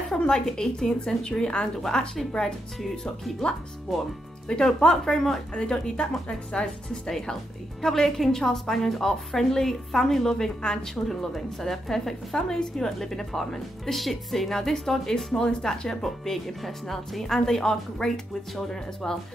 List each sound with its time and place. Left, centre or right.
0.1 s speech: centre
1.8 s speech: centre
4.7 s speech: centre
7.1 s speech: centre
11.1 s speech: centre
15.4 s speech: left